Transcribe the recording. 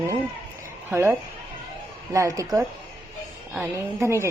हळद, लाल तिखट आणि धने.